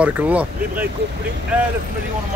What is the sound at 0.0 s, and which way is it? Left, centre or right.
Speech, centre.